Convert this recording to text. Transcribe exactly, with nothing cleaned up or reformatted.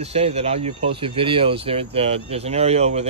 To say that all you posted videos, there, the, there's an area over there.